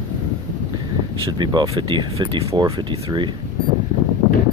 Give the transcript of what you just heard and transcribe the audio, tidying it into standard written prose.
Should be about 50, 54, 53.